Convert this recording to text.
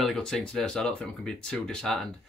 Really good team today, so I don't think we can be too disheartened.